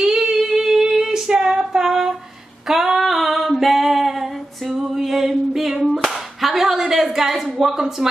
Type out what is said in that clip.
Happy holidays, guys. Welcome to my